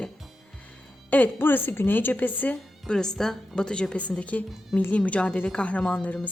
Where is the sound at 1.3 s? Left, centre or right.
Left.